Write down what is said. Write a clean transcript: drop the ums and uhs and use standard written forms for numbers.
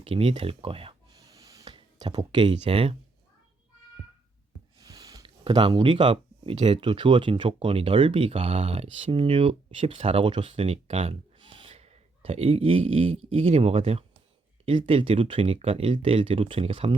느낌이 될 거예요. 자, 볼게 이제. 그 다음 우리가 이제 또 주어진 조건이 넓이가 16, 14라고 줬으니까 자, 이 길이 뭐가 돼요? 1대1대 루트니까 1대1대 루트니까 3.